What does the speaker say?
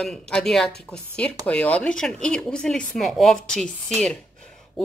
Adriatico sir koji je odličan i uzeli smo ovčji sir.